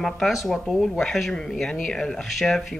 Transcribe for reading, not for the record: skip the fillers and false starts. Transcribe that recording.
مقاس وطول وحجم يعني الأخشاب في.